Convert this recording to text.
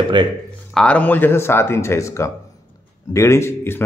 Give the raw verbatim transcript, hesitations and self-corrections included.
Separate. Arm hole जैसे सात inch है इसका, डेढ़ इंच इसमें।